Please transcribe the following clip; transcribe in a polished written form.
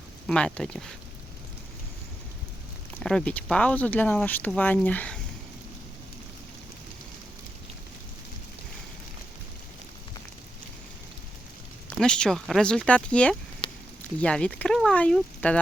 методів. Робіть паузу для налаштування. Ну що, результат є? Я відкриваю. Та-да!